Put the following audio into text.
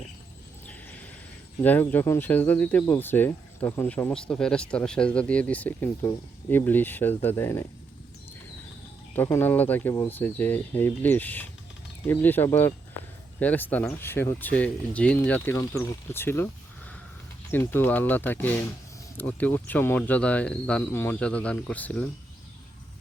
যাই হোক, যখন সেজদা দিতে বলছে তখন সমস্ত ফেরেশতারা সেজদা দিয়ে দিছে, কিন্তু ইবলিশ সেজদা দেয় নাই। তখন আল্লাহ তাকে বলছে যে হে ইবলিশ, ইবলিশ আবার ফেরেশতা না, সে হচ্ছে জিন জাতির অন্তর্ভুক্ত ছিল, কিন্তু আল্লাহ তাকে অতি উচ্চ মর্যাদা দান করছিলেন।